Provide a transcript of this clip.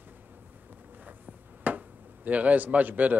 They race much better.